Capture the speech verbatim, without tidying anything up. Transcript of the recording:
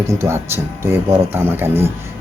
কিন্তু আছেন। তো এই বড় তামাকা নিয়ে।